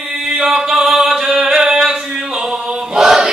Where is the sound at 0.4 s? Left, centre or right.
Centre.